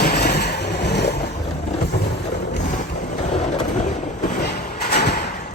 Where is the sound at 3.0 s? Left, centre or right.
Left.